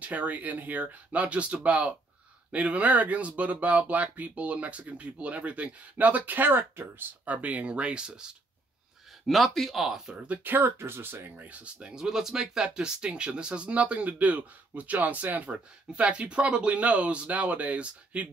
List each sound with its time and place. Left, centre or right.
0.0 s speech: right
7.4 s speech: right
9.2 s speech: centre
10.1 s speech: right
11.5 s speech: right
11.9 s speech: centre